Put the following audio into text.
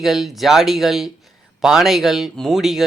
ஜாடிகள், பானைகள், மூடிகள்.